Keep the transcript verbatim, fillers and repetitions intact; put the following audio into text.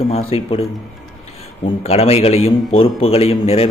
ஆசைப்படு. உன் கடமைகளையும் பொறுப்புகளையும் நிறைவே.